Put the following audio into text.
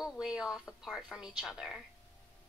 Way off apart from each other.